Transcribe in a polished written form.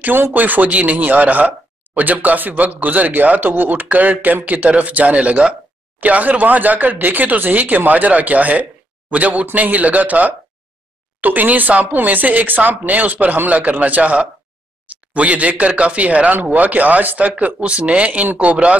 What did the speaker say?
क्यों कोई फौजी नहीं आ रहा। और जब काफी वक्त गुजर गया तो वो उठकर कैंप की तरफ जाने लगा कि आखिर वहां जाकर देखे तो सही कि माजरा क्या है। वो जब उठने ही लगा था तो इन्हीं सांपों में से एक सांप ने उस पर हमला करना चाहा। वो ये देखकर काफी हैरान हुआ कि आज तक उसने इन कोबरा।